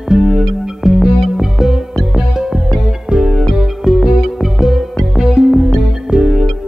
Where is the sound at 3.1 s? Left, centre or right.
Right.